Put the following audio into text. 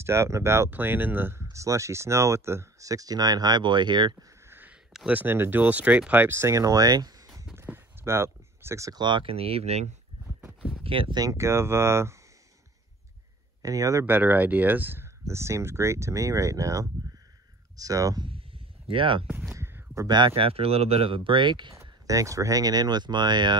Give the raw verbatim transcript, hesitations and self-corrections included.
Just out and about playing in the slushy snow with the sixty-nine Highboy here, listening to dual straight pipes singing away. It's about six o'clock in the evening. Can't think of uh, any other better ideas. This seems great to me right now. So yeah, we're back after a little bit of a break. Thanks for hanging in with my uh,